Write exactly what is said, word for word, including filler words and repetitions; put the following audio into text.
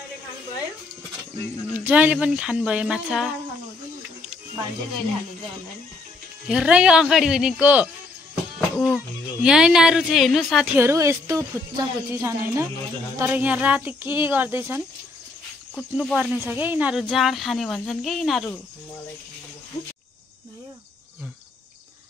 ज्वाइँले पनि खानुभयो माछा। हेर यो अगाडि हुनेको ऊ यहाँ यिनीहरू चाहिँ हेर्नु साथीहरू, यस्तो फुच्चा फुच्ची छन् होइन, तर यहाँ राति के गर्दैछन्, कुट्नु पर्ने छ क्या यिनीहरू, जाँड खाने भन्छन् क्या यिनीहरू। भयो।